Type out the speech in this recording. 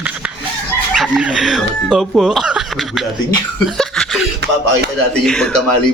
Opo. Natin. Papakita natin yung pagkamali.